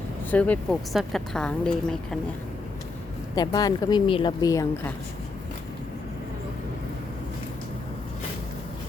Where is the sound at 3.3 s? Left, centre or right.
Centre.